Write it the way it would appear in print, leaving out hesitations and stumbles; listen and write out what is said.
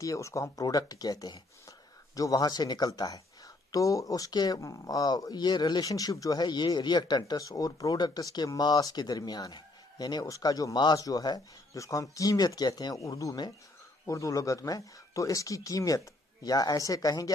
है उसको हम प्रोडक्ट कहते हैं, जो वहाँ से निकलता है। तो उसके ये रिलेशनशिप जो है ये रिएक्टेंट्स और प्रोडक्ट्स के मास के दरमियान है, यानी उसका जो मास जो है जिसको हम कीमियत कहते हैं उर्दू में, उर्दू लुग़त में, तो इसकी कीमियत या ऐसे कहेंगे।